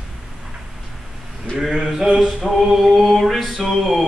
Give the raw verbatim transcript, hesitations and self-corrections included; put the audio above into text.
There's a story so.